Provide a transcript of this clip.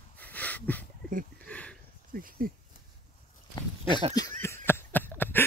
Isso aqui.